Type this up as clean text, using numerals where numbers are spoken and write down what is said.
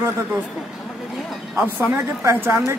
है दोस्तों। अब समय के पहचानने।